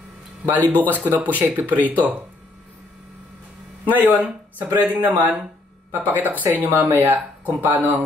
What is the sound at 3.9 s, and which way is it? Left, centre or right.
Speech, right.